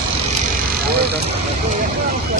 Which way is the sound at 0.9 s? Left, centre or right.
Right.